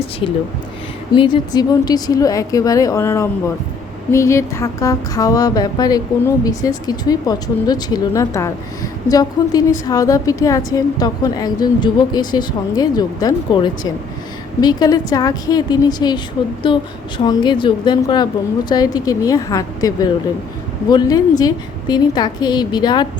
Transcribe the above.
ছিল। নিজের জীবনটি ছিল একেবারে অনাড়ম্বর। নিজের থাকা খাওয়া ব্যাপারে কোনো বিশেষ কিছুই পছন্দ ছিল না তার। যখন তিনি সারদাপীঠে আছেন তখন একজন যুবক এসে সঙ্গে যোগদান করেছেন। বিকালে চা খেয়ে তিনি সেই সদ্য সঙ্গে যোগদান করা ব্রহ্মচারীটিকে নিয়ে হাঁটতে বেরোলেন। বললেন যে তিনি তাকে এই বিরাট।